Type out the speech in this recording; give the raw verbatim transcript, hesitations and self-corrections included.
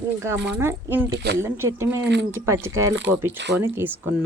ఇంకా మనం ఇంటికి వెళ్దాం. చెట్టు మీద నుంచి పచ్చికాయలు కోపించుకొని తీసుకున్నాం.